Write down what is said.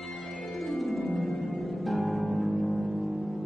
(no speech)